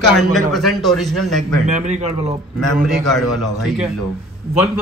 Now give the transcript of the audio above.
100% original neck band, memory card वाला, memory card वाला भाई। लो। वन।